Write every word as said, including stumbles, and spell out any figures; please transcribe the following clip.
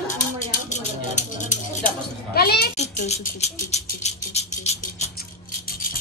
Kali.